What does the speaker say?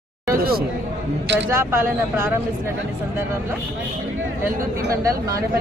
ఈరోజు ప్రజాపాలన ప్రారంభిస్తున్నటువంటి సందర్భంలో వెల్దుర్తి మండల్ మానేపల్లి.